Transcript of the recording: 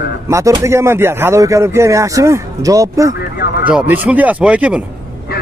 Motor qilganman deyapti. Ходовой коробка ham yaxshimi? Javobmi? Javob. Necha pul deyapsiz, boy aka, buni?